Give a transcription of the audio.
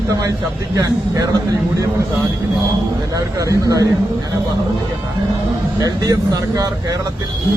വ്യക്തമായി ശബ്ദിക്കാൻ കേരളത്തിൽ UDFന് സാധിക്കുന്നില്ല. അതെല്ലാവർക്കും അറിയുന്ന കാര്യമാണ്. ഞാനപ്പോൾ ആവർത്തിക്കേണ്ട. LDF സർക്കാർ കേരളത്തിൽ